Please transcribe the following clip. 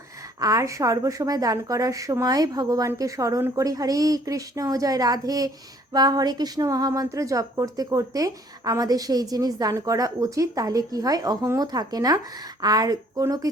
আর সর্বসময় দান করার সময় ভগবানকে স্মরণ করি, হরে কৃষ্ণ জয় রাধে বা হরে কৃষ্ণ মহামন্ত্র জপ করতে করতে আমাদের সেই জিনিস দান করা উচিত। তাহলে কি হয়, অহংও থাকে না, আর কোনো কিছু।